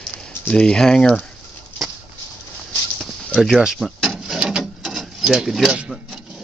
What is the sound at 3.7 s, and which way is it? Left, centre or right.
Rub, centre.